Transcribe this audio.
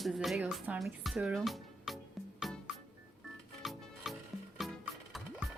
Sizlere göstermek istiyorum.